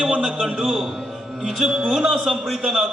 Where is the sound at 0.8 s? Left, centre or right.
Centre.